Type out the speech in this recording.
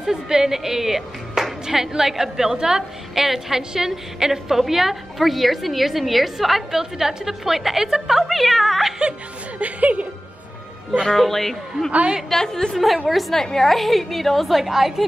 This has been a build-up and a tension and a phobia for years and years and years, so I've built it up to the point that it's a phobia. Literally. This is my worst nightmare. I hate needles. I can